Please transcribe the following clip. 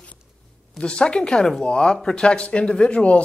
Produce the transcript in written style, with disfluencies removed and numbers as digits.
The second kind of law protects individuals.